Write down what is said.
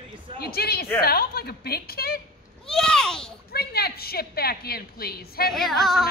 You did it yourself? Like a big kid? Yay! Bring that ship back in, please. Henry wants